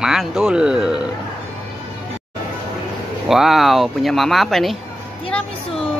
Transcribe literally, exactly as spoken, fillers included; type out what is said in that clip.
Mantul. Wow, punya mama apa ini? Tiramisu.